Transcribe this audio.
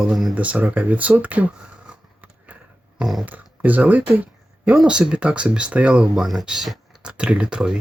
До 40%. От. І залитий. І воно собі так собі стояло в баночці 3-літровій.